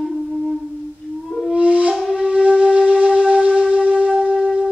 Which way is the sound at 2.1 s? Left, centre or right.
Right.